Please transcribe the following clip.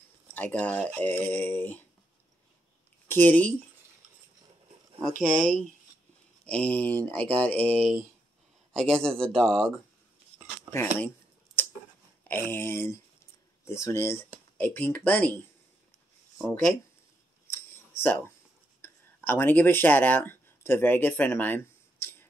I got a kitty. Okay. And I got a, I guess it's a dog, apparently. And this one is a pink bunny. Okay. So, I want to give a shout out to a very good friend of mine.